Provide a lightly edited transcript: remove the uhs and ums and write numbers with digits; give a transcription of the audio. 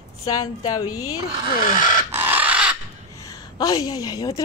Santa Virgen. Ay, ay, ay, otra.